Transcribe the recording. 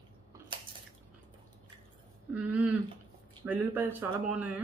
వెల్లుల్లిపాయలు చాలా బాగున్నాయి.